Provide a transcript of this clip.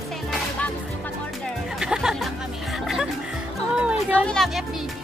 Seller, bago gusto pag-order, nyo lang kami. Oh my God. We love FB.